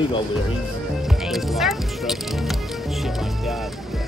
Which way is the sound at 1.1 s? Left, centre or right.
Centre.